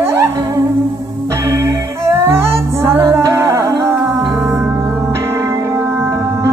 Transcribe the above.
It's a love.